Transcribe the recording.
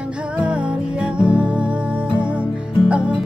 Harian.